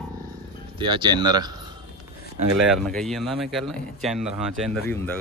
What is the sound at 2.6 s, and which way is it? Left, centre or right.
Speech, centre.